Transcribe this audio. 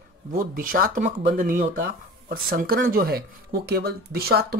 वो दिशात्मक बंध नहीं होता और संकरण जो है वो केवल दिशात्मक।